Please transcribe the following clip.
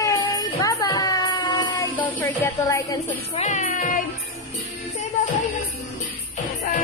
Bye-bye! Don't forget to like and subscribe. Say bye-bye. Bye-bye.